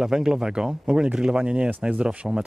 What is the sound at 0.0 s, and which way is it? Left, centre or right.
Speech, centre.